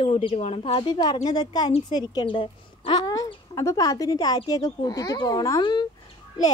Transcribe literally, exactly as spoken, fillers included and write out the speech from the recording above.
കൂട്ടിയിട്ട് പോകണം. പാപ്പി പറഞ്ഞതൊക്കെ അനുസരിക്കണ്ടേ? ആ, അപ്പോൾ പാപ്പിനെ ടാറ്റയൊക്കെ കൂട്ടിയിട്ട് പോകണം. അല്ലേ?